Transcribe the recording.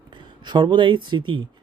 সর্বদা এই স্মৃতি।